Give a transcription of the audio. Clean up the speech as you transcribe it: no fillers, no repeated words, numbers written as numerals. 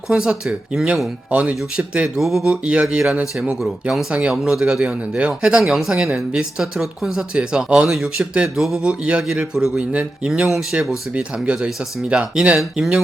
콘서트 임영웅 어느 60대 노부부 이야기라는 제목으로 영상이 업로드가 되었는데요. 해당 영상에는 미스터트롯 콘서트에서 어느 60대 노부부 이야기를 부르고 있는 임영웅 씨의 모습이 담겨져 있었습니다. 이는 임영웅